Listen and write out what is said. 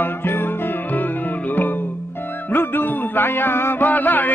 င်ကျူလို့ မလူတူသာယာပါလှတ